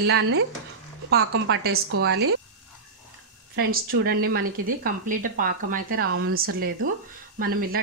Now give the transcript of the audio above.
బెల్లాన్ని పాకం పట్టేసుకోవాలి. ఫ్రెండ్స్ చూడండి, మనకి ఇది కంప్లీట్ పాకం అయితే రావసరం లేదు. మనం ఇలా